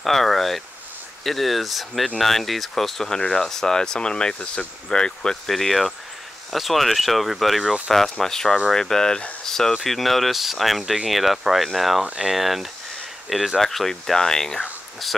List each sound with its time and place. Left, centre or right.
0.0 s speech: centre